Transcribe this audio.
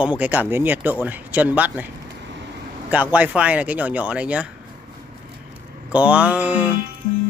Có một cái cảm biến nhiệt độ này, chân bắt này, cả wifi này, cái nhỏ nhỏ này nhá. Có.